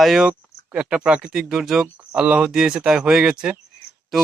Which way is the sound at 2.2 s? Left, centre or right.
Centre.